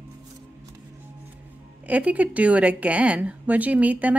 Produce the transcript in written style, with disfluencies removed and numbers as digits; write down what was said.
If you could do it again, would you meet them